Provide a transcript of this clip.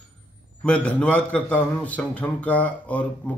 मैं धन्यवाद करता हूं संगठन का और।